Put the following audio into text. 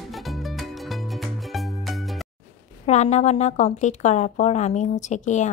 রান্না বান্না কমপ্লিট করার পর আমি হচ্ছে গিয়ে